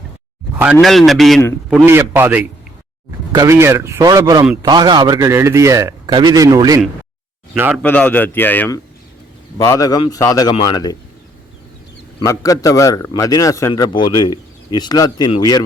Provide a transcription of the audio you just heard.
அண்ணல் நபியின் புண்ணிய பாதை. கவிஞர் சோழபுரம் தாகா அவர்கள் எழுதிய கவிதை நூலின் 40வது அத்தியாயம். பாதகம் சாதகமானது. மக்கத்தவர் மதினா சென்றபோது இஸ்லாத்தின் உயர்வு.